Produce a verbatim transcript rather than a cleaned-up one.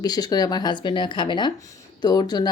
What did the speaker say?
বিশেষ করে আমার হাজব্যান্ড খাবে না, তো ওর জন্য।